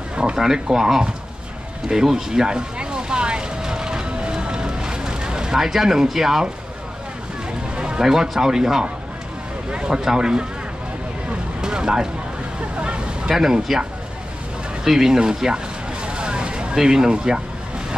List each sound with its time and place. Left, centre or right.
0.1 s a sound: right
0.4 s speech: centre
1.9 s vehicle: centre
5.6 s speech: centre
7.7 s a sound: right
8.0 s speech: centre
11.6 s vehicle: centre
12.7 s vehicle: right
13.3 s speech: centre
14.9 s a sound: centre
16.7 s speech: centre